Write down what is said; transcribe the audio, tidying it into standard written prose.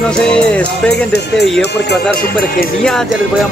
No se despeguen de este video porque va a estar súper genial. Ya les voy a